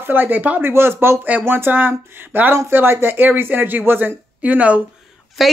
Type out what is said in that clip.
Feel like they probably was both at one time, but I don't feel like that Aries energy wasn't, you know,